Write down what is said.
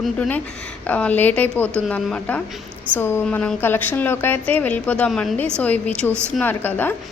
ఉంటూనే లేట్ అయిపోతుంది అనమాట. సో మనం కలెక్షన్లోకి అయితే వెళ్ళిపోదామండి. సో ఇవి చూస్తున్నారు కదా.